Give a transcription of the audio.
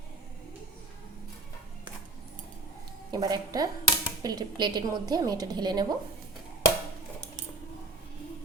এবার একটা প্লেটের মধ্যে আমি এটা ঢেলে নেব।